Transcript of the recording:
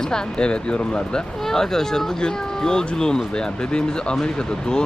Lütfen. Evet, yorumlarda. Arkadaşlar, bugün yolculuğumuzda, yani bebeğimizi Amerika'da doğum